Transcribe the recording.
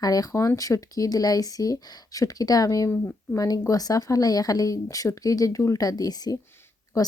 আর এখন শুটকি দিলাইছি। শুটকিটা আমি মানে গোসা ফালাইয়া খালি শুটকির যে জুলটা দিছি।